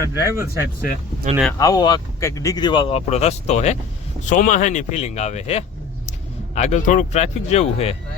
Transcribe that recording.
Driver સાહેબ છે અને આવો આ કંઈક ડિગ્રી વાળો આપણો રસ્તો છે. ચોમાસાની ફિલિંગ આવે છે. આગળ થોડુંક ટ્રાફિક જેવું છે.